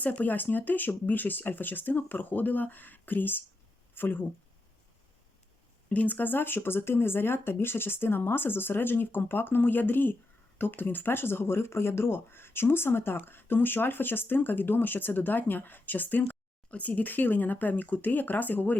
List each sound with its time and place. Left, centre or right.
0.0 s speech: left
5.9 s speech: left